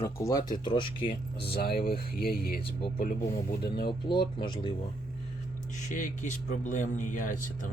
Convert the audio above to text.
Бракувати трошки зайвих яєць, бо по-любому буде неоплод, можливо, ще якісь проблемні яйця там.